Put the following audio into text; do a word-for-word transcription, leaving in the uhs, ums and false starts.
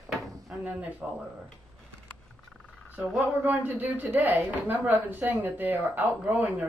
And then they fall over. So what we're going to do today, remember I've been saying that they are outgrowing their